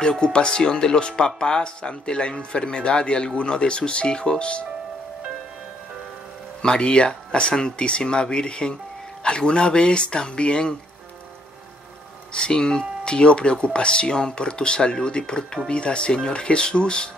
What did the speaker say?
Preocupación de los papás ante la enfermedad de alguno de sus hijos. María, la Santísima Virgen, ¿alguna vez también sintió preocupación por tu salud y por tu vida, Señor Jesús?